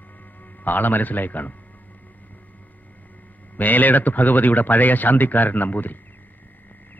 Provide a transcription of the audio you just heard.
ആളെ മനസ്സിലായി കാണും. മേലേടത്ത് ഭഗവതിയുടെ പഴയ ശാന്തിക്കാരൻ നമ്പൂതിരി.